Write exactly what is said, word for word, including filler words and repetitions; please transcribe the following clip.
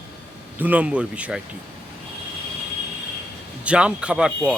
দু নম্বর বিষয়টি, জাম খাবার পর।